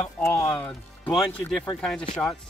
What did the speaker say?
A bunch of different kinds of shots.